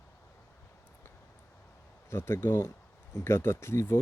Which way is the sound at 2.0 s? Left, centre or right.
Left.